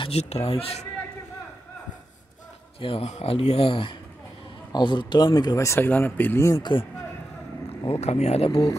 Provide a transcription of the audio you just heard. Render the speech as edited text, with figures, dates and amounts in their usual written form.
De trás. Que é, ali é Álvaro Tâmega, vai sair lá na Pelinca. Ó, caminhada boa.